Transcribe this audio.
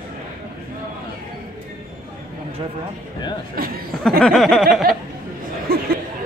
Want to drive around? Yeah, sure.